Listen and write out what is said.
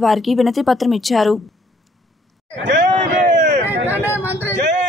వారికి వినతి పత్రం ఇచ్చారు. జై.